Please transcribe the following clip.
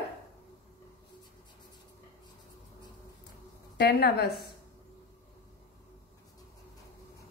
10 hours.